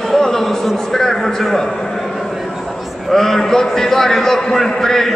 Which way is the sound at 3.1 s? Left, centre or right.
Centre.